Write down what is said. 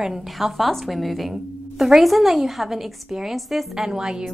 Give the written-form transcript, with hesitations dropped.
And how fast we're moving. The reason that you haven't experienced this and why you